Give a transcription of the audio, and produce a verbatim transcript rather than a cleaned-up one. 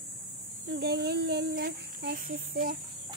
Ganyan yan na asisa.